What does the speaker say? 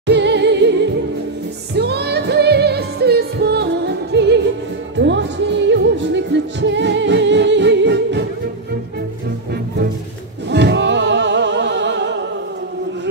Все это есть у испанки, дочери южных ночей.